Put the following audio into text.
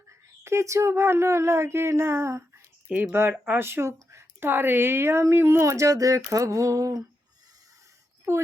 কিছু ভালো লাগে না। এবার আসুক, তারে আমি মজা দেখাবো।